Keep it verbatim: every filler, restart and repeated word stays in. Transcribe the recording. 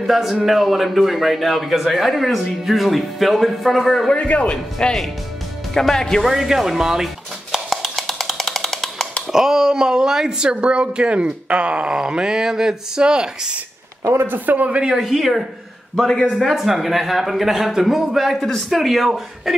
Doesn't know what I'm doing right now because I, I don't really usually film in front of her. Where are you going? Hey, come back here. Where are you going, Molly? Oh, my lights are broken. Oh, man, that sucks. I wanted to film a video here, but I guess that's not gonna happen. I'm gonna have to move back to the studio and